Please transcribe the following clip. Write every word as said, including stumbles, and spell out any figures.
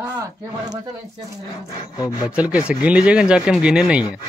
हाँ, के बारे बचल है। और बचल कैसे गिन लीजिएगा जाके, हम गिने नहीं है।